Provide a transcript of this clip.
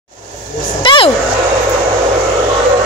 Go!